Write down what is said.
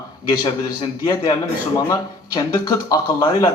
geçebilirsin diye değerli Müslümanlar kendi kıt akıllarıyla.